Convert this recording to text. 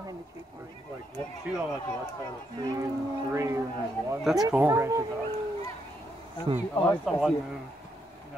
Behind the tree. There's like two on like the left side of the tree, and three, and there's one. That's cool. Branches out. Unless the one moved.